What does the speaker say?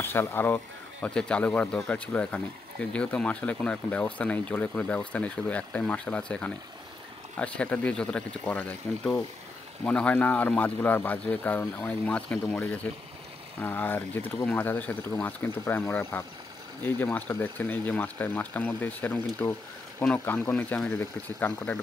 Martial আরও হচ্ছে চালু করার দরকার ছিল এখানে। যেহেতু মার্শালের কোনো রকম ব্যবস্থা নেই, জলের কোনো ব্যবস্থা নেই, শুধু একটাই মার্শাল আছে এখানে, আর সেটা দিয়ে যতটা কিছু করা যায়। কিন্তু মনে হয় না আর মাছগুলো আর বাঁচবে, কারণ অনেক মাছ কিন্তু মরে গেছে। আর যেতটুকু মাছ আছে সেতটুকু মাছ কিন্তু প্রায় মরার ভাব। এই যে মাছটা দেখছেন, এই যে মাছটা, এই মাছটার মধ্যে সেরকম কিন্তু কোনো কানকো নিচে আমি দেখতেছি, কানকোটা।